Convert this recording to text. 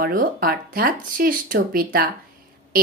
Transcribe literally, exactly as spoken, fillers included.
অর্থাৎ শ্রেষ্ঠ পিতা।